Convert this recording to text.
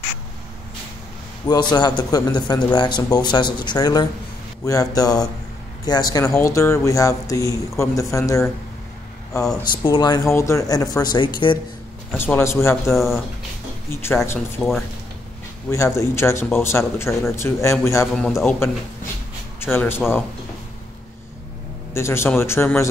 We also have the Equipment Defender racks on both sides of the trailer. We have the gas can holder, we have the Equipment Defender spool line holder, and the first aid kit, as well as we have the E-Tracks on the floor. We have the E-Tracks on both sides of the trailer too, and we have them on the open trailer as well. These are some of the trimmers.